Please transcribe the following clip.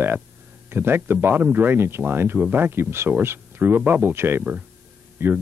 That, connect the bottom drainage line to a vacuum source through a bubble chamber. Your